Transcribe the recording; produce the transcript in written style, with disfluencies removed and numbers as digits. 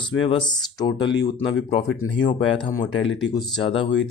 उसमें बस टोटली उतना भी प्रॉफिट नहीं हो पाया था, मोर्टेलिटी कुछ ज़्यादा हुई।